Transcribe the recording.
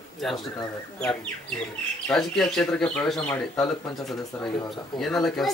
First ತಾವೇ. ರಾಜಕೀಯ ಕ್ಷೇತ್ರಕ್ಕೆ ಪ್ರವೇಶ ಮಾಡಿ ತಾಲೂಕ್ ಪಂಚಾಯತ್ ಸದಸ್ಯರಾಗಿ ಇವಾಗ ಏನೆಲ್ಲ ಕೆಲಸ.